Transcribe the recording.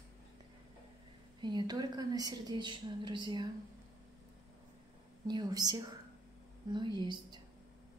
И не только на сердечную, друзья. Не у всех, но есть.